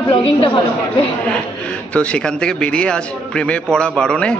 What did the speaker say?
ব্লগিংটা ভালো করবে। তো সেখান থেকে বেরিয়ে আজ প্রেমে পড়া বারণে।